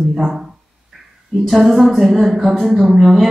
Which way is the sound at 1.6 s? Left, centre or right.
Right.